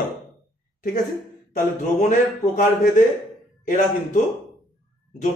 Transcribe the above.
ঠিক আছে, তাহলে দ্রবণের প্রকারভেদে এরা কিন্তু।